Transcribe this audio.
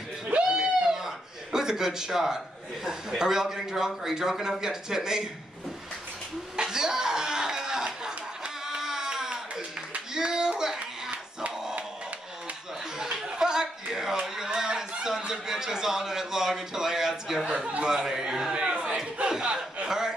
I mean, come on. It was a good shot. Are we all getting drunk? Are you drunk enough yet to tip me? Yeah! You assholes! Fuck you! You loudest sons of bitches all night long until I ask you for money. All right.